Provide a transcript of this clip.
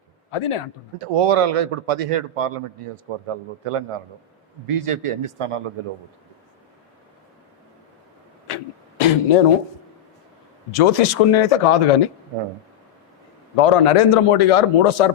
అది నేను అంటున్నాను. అంటే ఓవరాల్గా ఇప్పుడు 17 పార్లమెంట్ నియోజకవర్గాల్లో తెలంగాణలో బీజేపీ ఎన్ని స్థానాల్లో గెలవబోతుంది? నేను జ్యోతిష్కుని అయితే కాదు, కానీ గౌరవ నరేంద్ర మోడీ గారు మూడోసారి.